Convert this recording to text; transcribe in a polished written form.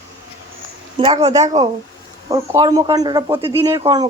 দেখো দেখো ওর কর্মকাণ্ডটা, প্রতিদিনের কর্ম।